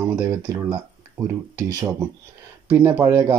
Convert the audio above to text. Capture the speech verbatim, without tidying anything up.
നാമധേയത്തിലുള്ള ഒരു ടീ ഷോപ്പും പിന്നെ പഴയ.